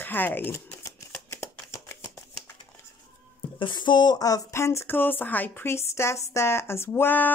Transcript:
Okay. The Four of Pentacles, the High Priestess there as well.